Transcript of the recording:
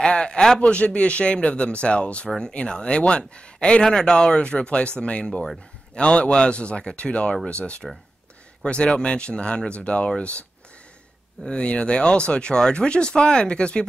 Apple should be ashamed of themselves for, you know, they want $800 to replace the main board. All it was was like a $2 resistor. Of course, they don't mention the hundreds of dollars, you know, they also charge, which is fine because people